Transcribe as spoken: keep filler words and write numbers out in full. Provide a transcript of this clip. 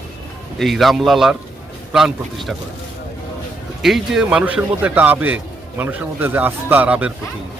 এই রামলালার প্রাণ প্রতিষ্ঠা করেন। এই যে মানুষের মধ্যে একটা আবেগ, মানুষের মধ্যে যে আস্থা রামের প্রতি।